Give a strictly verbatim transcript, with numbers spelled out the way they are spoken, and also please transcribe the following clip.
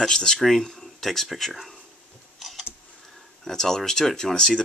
Touch the screen, takes a picture. That's all there is to it. If you want to see the